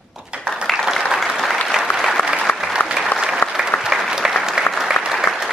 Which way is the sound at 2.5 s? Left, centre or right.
Left.